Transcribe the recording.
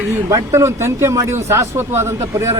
ಈ ಮಟ್ಟದಲ್ಲಿ ಒಂದು ತನಿಖೆ ಮಾಡಿ ಒಂದು ಶಾಶ್ವತವಾದಂಥ ಪರಿಹಾರ.